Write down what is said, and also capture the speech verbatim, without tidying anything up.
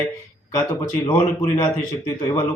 કાં તો પછી લોન પૂરી ના થઈ શકતી, તો એવા લોકો.